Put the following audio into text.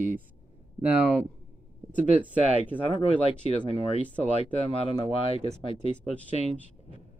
Now, it's a bit sad because I don't really like Cheetos anymore. I used to like them. I don't know why. I guess my taste buds changed.